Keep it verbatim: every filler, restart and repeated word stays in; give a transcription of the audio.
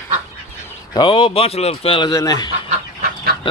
A whole bunch of little fellas in there.